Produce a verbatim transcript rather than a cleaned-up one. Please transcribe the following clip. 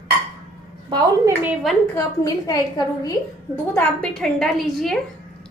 Bowl में मैं one cup milk add करूँगी। दूध आप भी ठंडा लीजिए।